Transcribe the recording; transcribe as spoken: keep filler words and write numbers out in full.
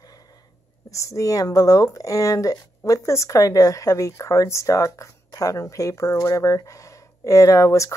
This is the envelope, and with this kind of heavy cardstock pattern paper or whatever, it uh, was